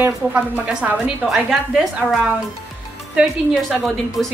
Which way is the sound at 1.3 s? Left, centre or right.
Centre.